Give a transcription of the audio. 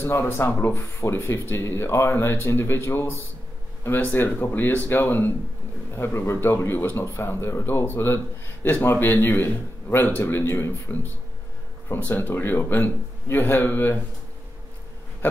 Another sample of 40-50 Iron Age individuals investigated a couple of years ago, and haplogroup W was not found there at all. So that this might be a new, relatively new influence from Central Europe. And you have